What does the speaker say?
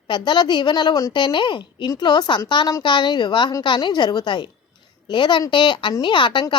పెద్దల దీవెనలు ఉంటేనే ఇంట్లో సంతానం కానీ వివాహం కానీ జరుగుతాయి. లేదంటే అన్నీ ఆటంకాలు.